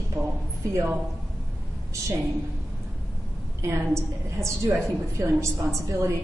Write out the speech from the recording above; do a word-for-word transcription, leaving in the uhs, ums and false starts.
People feel shame. And it has to do, I think, with feeling responsibility.